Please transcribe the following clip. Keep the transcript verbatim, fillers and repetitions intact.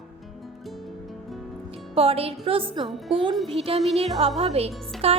পরের প্রশ্ন, কোন ভিটামিনের অভাবে স্কার